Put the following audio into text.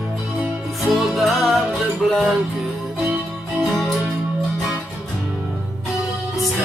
We fold up the blanket. It's